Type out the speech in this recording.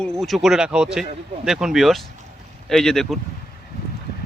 উঁচু করে রাখা হচ্ছে। দেখুন ভিউয়ার্স, এই যে দেখুন।